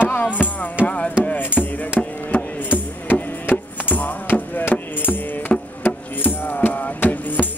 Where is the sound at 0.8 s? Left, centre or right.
Left.